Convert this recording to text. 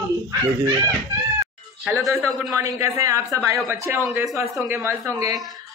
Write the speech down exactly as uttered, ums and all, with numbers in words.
देखिए। हेलो दोस्तों, good morning. कैसे हैं आप सब? I hope अच्छे होंगे, स्वस्थ होंगे, मस्त होंगे।